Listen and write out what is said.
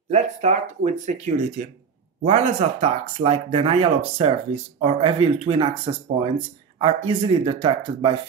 Let's start with security. Wireless attacks like denial of service or evil twin access points are easily detected by